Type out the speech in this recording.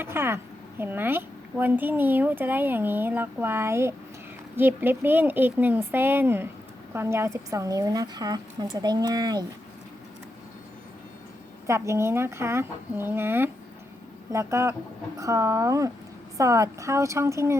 ค่ะ เห็นไหมวนที่นิ้วจะได้อย่างนี้ล็อกไว้ หยิบริบบิ้นอีก1เส้น ความยาว 12 นิ้วนะคะ มันจะได้ง่าย จับอย่างนี้นะคะอย่างนี้นะ แล้วก็คล้องสอดเข้าช่องที่